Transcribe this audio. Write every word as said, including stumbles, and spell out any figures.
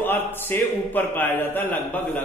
अर्थ से ऊपर पाया जाता है लगभग।